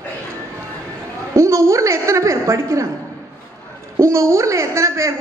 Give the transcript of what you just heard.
உங்க ஊர்ல எத்தனை பேர் படிக்கிறாங்க? உங்க ஊர்ல எத்தனை பேர்?